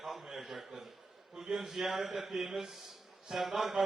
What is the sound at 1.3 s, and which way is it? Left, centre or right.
Speech, right.